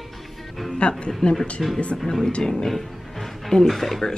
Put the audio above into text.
Outfit number two isn't really doing me any favors.